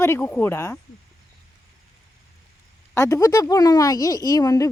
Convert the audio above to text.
ವರೆಗೂ ಕೂಡ ಅದ್ಭುತಪೂರ್ಣವಾಗಿ ಈ ಒಂದು.